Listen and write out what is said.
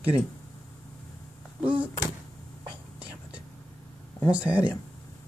Get him. Oh, damn it. Almost had him.